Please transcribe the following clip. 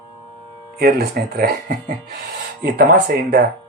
ಇರಲಿ ಸ್ನೇಹಿತರೆ, ಈ ತಮಾಷೆಯಿಂದ.